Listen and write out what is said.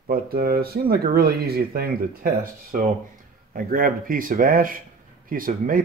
But it seemed like a really easy thing to test, so I grabbed a piece of ash, piece of maple.